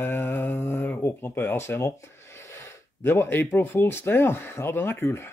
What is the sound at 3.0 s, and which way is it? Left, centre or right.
Speech, left.